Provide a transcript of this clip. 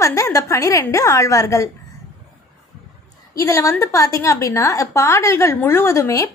வந்து அந்த 12 ஆழ்வார்கள். இதில் வந்து பார்த்தீங்க அப்படின்னா பாடல்கள் முழுவதுமே.